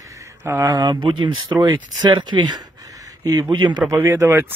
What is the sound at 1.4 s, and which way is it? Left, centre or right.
Speech, right.